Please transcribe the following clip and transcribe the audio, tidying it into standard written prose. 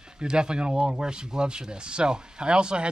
You're definitely going to want to wear some gloves for this. So I also had